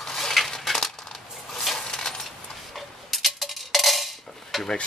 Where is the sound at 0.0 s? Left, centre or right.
Centre.